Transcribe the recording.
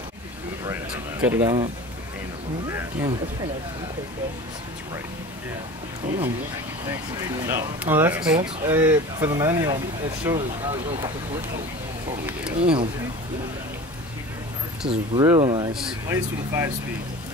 Do it right. Cut it out. Damn. It's right. Damn. No. Oh, that's cool. For the manual, it shows how it goes with the 4-speed. Totally. Damn. This is real nice. Replaced with a 5-speed.